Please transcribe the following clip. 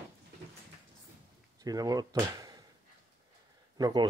Siinä voi ottaa noko.